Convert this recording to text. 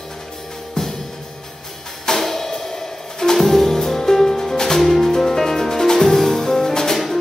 (no speech)